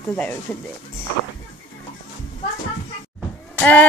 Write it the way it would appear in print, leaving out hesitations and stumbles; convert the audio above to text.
They opened it.